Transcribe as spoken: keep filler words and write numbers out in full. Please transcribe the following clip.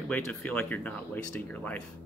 Way to feel like you're not wasting your life.